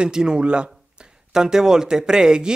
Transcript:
Senti nulla. Tante volte preghi.